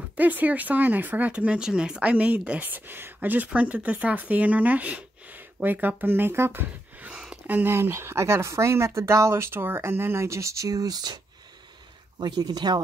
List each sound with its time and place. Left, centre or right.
0.2 s speech: right
7.1 s a sound: centre
7.4 s speech: right
12.2 s speech: right